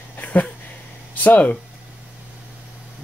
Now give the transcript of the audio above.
So,